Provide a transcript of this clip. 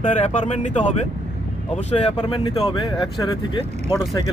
আপনার অ্যাপার্টমেন্ট নিতে হবে, অবশ্যই অ্যাপার্টমেন্ট নিতে হবে অ্যাপসারে থেকে মোটরসাইকেল।